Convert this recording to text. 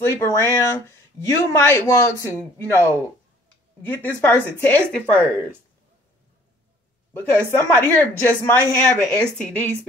Sleep around, you might want to, you know, get this person tested first. Because somebody here just might have an STD.